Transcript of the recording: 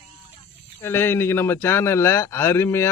இன்னைக்கு நம்ம சேனல்ல அருமையா.